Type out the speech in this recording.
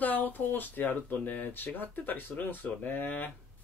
ダーを通してやるとね、違ってたりするんですよね。